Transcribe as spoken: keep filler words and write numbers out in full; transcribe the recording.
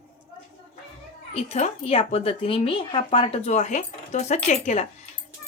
इथं या पद्धतीने मी हा पार्ट जो आहे तो असा चेक केला.